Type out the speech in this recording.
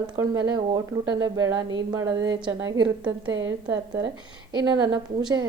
ಕಲ್ತ್ಕೊಂಡ್ಮೇಲೆ ಹೋಟ್ಲೂಟನೇ ಬೇಡ, ನೀನು ಮಾಡೋದೇ ಚೆನ್ನಾಗಿರುತ್ತಂತ ಹೇಳ್ತಾ ಇರ್ತಾರೆ. ಇನ್ನು ನನ್ನ ಪೂಜೆ.